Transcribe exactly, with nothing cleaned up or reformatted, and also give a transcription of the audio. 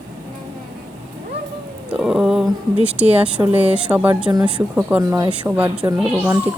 তো বৃষ্টি আসলে সবার জন্য সুখকর নয়, সবার জন্য রোমান্টিক।